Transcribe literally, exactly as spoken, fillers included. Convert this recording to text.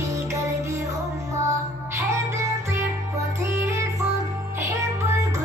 في قلبي غمة، حب نطير وطير الفوق، حب.